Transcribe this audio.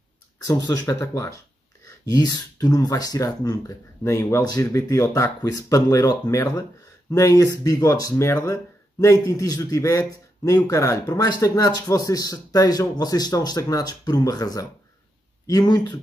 Que são pessoas espetaculares. E isso tu não me vais tirar nunca. Nem o LGBT otaku, esse paneleirote de merda, nem esse bigodes de merda, nem Tintins do Tibete, nem o caralho. Por mais estagnados que vocês estejam, vocês estão estagnados por uma razão. E muito